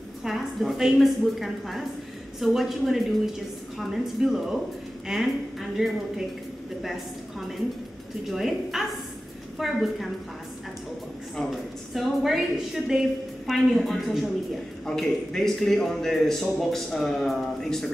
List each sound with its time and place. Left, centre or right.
0.2 s a sound: centre
0.7 s a man's voice: centre
11.9 s a man's voice: centre